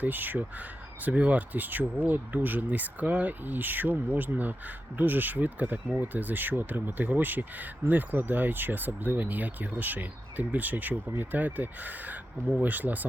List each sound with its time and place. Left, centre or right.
0.0 s speech: right